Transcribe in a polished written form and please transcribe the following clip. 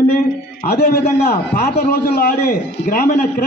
అదేవిధంగా పాత రోజుల్లో ఆడే గ్రామీణ.